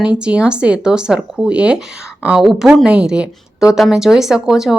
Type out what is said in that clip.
નીચી હશે તો સરખું એ ઊભું નહીં રહે. તો તમે જોઈ શકો છો.